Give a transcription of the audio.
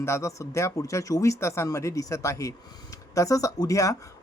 अंदाजा सध्या पुढच्या 24 तासांमध्ये दिसत आहे. तसंच उद्या.